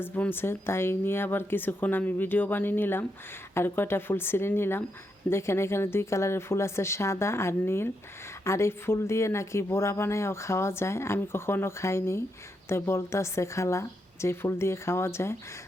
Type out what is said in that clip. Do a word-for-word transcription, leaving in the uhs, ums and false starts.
বুনছে, তাই নিয়ে আবার কিছুক্ষণ আমি ভিডিও বানিয়ে নিলাম আর কয়টা ফুল ছিঁড়ে নিলাম। দেখেন এখানে দুই কালারের ফুল আছে, সাদা আর নীল। আর এই ফুল দিয়ে নাকি বড়া বানায়ও খাওয়া যায়, আমি কখনো খাইনি, তাই বলতাছে খালা যে ফুল দিয়ে খাওয়া যায়।